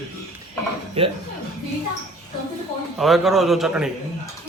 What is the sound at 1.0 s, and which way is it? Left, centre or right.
Speech, centre.